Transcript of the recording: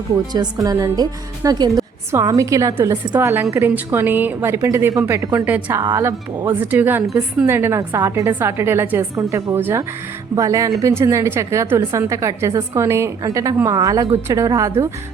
పూజ చేసుకున్నానండి. నాకు ఎందుకు స్వామికి ఇలా తులసితో అలంకరించుకొని వరిపిండి దీపం పెట్టుకుంటే చాలా పాజిటివ్గా అనిపిస్తుందండి నాకు. సాటర్డే సాటర్డే ఇలా చేసుకుంటే పూజ భలే అనిపించిందండి. చక్కగా తులసి అంతా కట్ చేసేసుకొని, అంటే నాకు మాల గుచ్చడం రాదు.